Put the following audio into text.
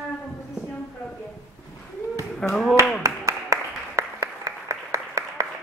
Composición propia. ¡Bravo!